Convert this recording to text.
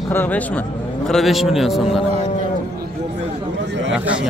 45 mi? 45 million so'mdan. Yaxshi.